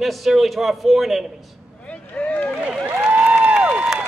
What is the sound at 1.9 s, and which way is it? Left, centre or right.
Vehicle, left.